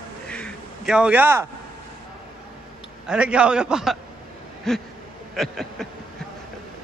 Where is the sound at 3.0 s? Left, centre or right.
Centre.